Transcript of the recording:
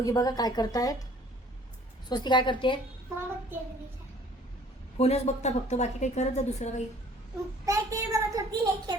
दोघी बघा काय करतायत. स्वस्ती काय करते? फोनच बघता फक्त, बाकी काही करत जा दुसरं काही. ते बघत होती, हे.